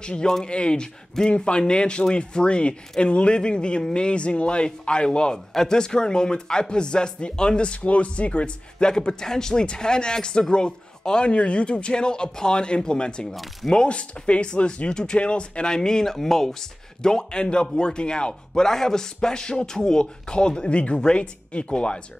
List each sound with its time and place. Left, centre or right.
0.0 s speech: left
7.8 s speech: left
8.8 s speech: left
11.2 s speech: left
13.8 s speech: left
14.9 s speech: left
17.0 s speech: left